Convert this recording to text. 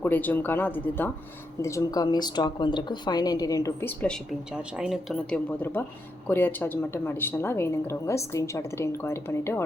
கூடிய ஜும்கானா அது இதுதான். இந்த ஜும்காமே ஸ்டாக் வந்திருக்கு. ₹599 plus shipping charge. 599 ரூபாய். கொரியர் சார்ஜ் மட்டும் அடிஷ்னலாக. வேணுங்கிறவங்க ஸ்க்ரீன்ஷாட் எடுத்துகிட்டு என்கொயரி பண்ணிவிட்டு.